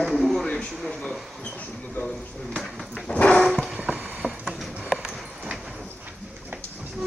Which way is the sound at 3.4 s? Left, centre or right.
Centre.